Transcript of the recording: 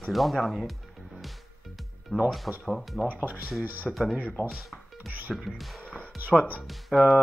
L'an dernier. Non, je pense pas. Non, je pense que c'est cette année, je pense. Je sais plus. Soit.